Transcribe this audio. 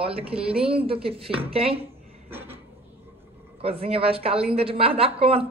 Olha que lindo que fica, hein? A cozinha vai ficar linda demais da conta.